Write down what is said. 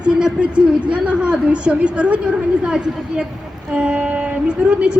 Не працюють. Я нагадую, що міжнародні організації, такі як Міжнародний